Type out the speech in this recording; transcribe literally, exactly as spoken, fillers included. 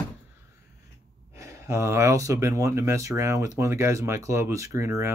Uh, I also been wanting to mess around with one of the guys in my club was screwing around.